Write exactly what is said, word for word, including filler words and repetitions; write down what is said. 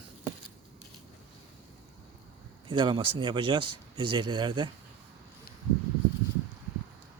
Fidalamasını yapacağız bezelyelerde.